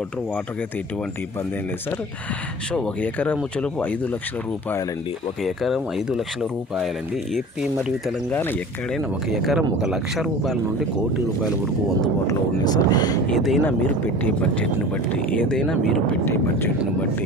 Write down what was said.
వాటర్కి అయితే ఎటువంటి ఇబ్బంది ఏం లేదు సార్. సో ఒక ఎకరం వచ్చేలోపు 5 లక్షల రూపాయలండి. ఒక ఎకరం 5 లక్షల రూపాయలండి. ఏపీ మరియు తెలంగాణ ఎక్కడైనా ఒక ఎకరం 1 లక్ష రూపాయల నుండి కోటి రూపాయల వరకు అందుబాటులో ఉన్నాయి సార్. ఏదైనా మీరు పెట్టే బడ్జెట్ని బట్టి, ఏదైనా మీరు పెట్టే బడ్జెట్ని బట్టి.